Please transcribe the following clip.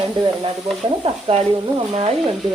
വെന്ത് വരണം. അതുപോലെ തന്നെ തക്കാളി ഒന്ന് നന്നായി വെന്ത്.